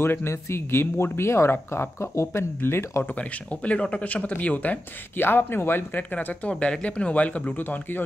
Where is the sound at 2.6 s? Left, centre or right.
Left.